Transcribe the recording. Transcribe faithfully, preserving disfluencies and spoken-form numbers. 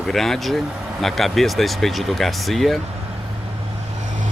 Grande, na cabeça da Expedito Garcia.